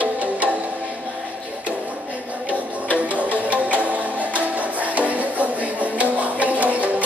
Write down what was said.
(no speech)